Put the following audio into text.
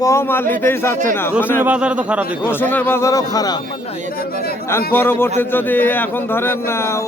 কম আর নিতেই চাচ্ছে না। রসুনের বাজারে তো খারাপ দেখতে পাচ্ছি। রসুনের বাজারও খারাপ। এখন পরবর্তী যদি এখন ধরেন।